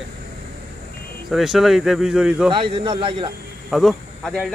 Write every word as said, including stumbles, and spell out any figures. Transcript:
Sir, ಎಷ್ಟೆಲ್ಲ ಐತೆ ಬೀಜದವ್ರು ಇದು? ಇದು ಇನ್ನೂ ಅಲ್ಲಾಗಿಲ್ಲ. ಅದು? ಅದು ಎರಡು.